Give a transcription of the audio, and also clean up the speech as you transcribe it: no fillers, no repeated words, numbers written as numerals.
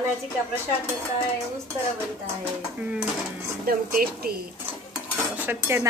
जी का प्रसाद होता है उस तरह बनता है, एकदम टेस्टी। सत्य।